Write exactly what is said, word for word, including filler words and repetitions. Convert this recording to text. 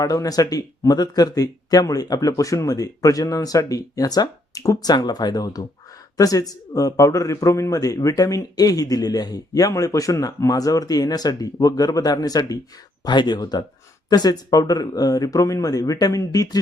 वाढवण्यासाठी मदत करते. त्यामुळे आपल्या पशूंमध्ये प्रजननासाठी याचा खूप चांगला फायदा होतो. तसेच पावडर रिप्रोमिनमध्ये व्हिटॅमिन ए ही दिलेले आहे. यामुळे पशूंना माजावरती येण्यासाठी व गर्भधारणेसाठी फायदे होतात. तसेच पावडर रिप्रोमिनमध्ये vitamin D three.